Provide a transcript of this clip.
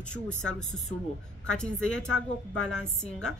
Kukyusa lususu lwo. Kati nze yeetaaga okubalansinga.